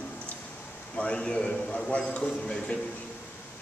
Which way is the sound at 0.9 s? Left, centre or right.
Left.